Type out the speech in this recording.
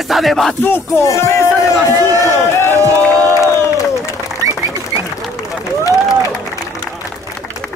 ¡Cabeza de bazuco! ¡Cabeza de bazuco!